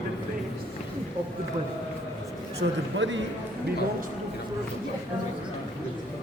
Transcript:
The face of the body. So the body belongs to the first.